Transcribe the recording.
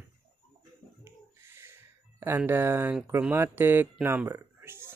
And then chromatic numbers.